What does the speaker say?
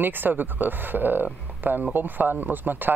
Nächster Begriff. Beim Rumfahren muss man